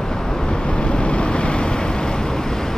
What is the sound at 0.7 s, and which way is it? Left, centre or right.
Vehicle, left.